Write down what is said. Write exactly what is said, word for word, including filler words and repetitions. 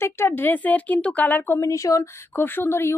প্রত্যেকটা ড্রেসের কিন্তু কালার কম্বিনেশন খুব সুন্দর।